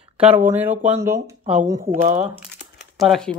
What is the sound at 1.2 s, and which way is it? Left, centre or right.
Speech, centre.